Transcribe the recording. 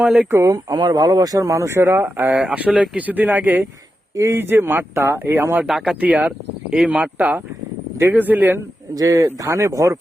আলাইকুম আমার ভালোবাসার মানুষেরা। আসলে কিছুদিন আগে এই যে মাঠটা, এই আমার ডাকাতিয়ার এই মাঠটা দেখেছিলেন যে ধানে ভরপুর।